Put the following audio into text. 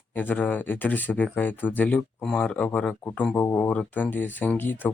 ಎದುರಿಸಬೇಕಾಯಿತು. ದಿಲೀಪ್ ಕುಮಾರ್ ಅವರ ಕುಟುಂಬವು ಅವರ ತಂದೆಯ ಸಂಗೀತ.